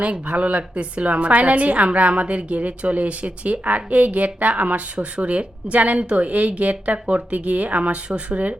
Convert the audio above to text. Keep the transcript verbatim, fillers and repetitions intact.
অনেক ভালো লাগতেছিল আমার। ফাইনালি আমরা আমাদের গেটে চলে এসেছি। আর এই গেটটা আমার শ্বশুরের, জানেন তো এই গেটটা করতে গিয়ে আমার শ্বশুরের।